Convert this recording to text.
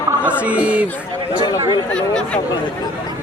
Asif.